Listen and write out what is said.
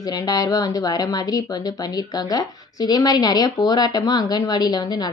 2000 ரூபா வந்து வர மாதிரி இப்போ வந்து பண்ணியிருக்காங்க. ஸோ இதே மாதிரி நிறைய போராட்டமும் அங்கன்வாடியில் வந்து.